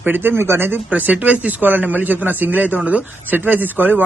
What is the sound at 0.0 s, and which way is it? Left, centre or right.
Speech, right.